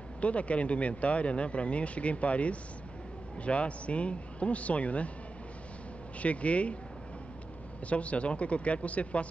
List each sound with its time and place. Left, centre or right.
0.2 s speech: left
6.1 s speech: left
7.9 s speech: left